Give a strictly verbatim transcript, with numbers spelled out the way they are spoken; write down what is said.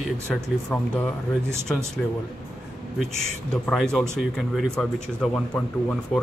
Exactly from the resistance level, which the price also you can verify, which is the one point two one four.